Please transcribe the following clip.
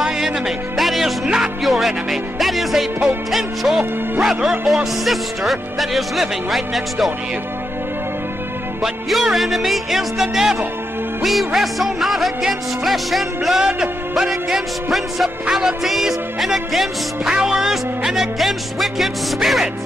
Enemy. That is not your enemy. That is a potential brother or sister that is living right next door to you. But your enemy is the devil. We wrestle not against flesh and blood, but against principalities and against powers and against wicked spirits.